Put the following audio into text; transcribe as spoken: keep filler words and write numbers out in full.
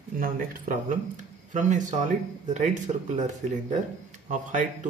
Now next problem. From a solid right circular cylinder of height two.